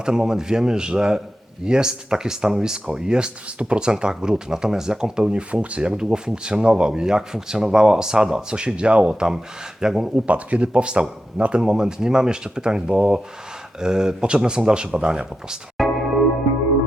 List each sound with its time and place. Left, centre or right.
0.0 s a man's voice: centre
10.2 s speech: right; by 15.2 s centre
15.8 s music: centre